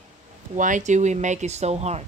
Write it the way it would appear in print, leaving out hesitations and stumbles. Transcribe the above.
Why do we make it so hard?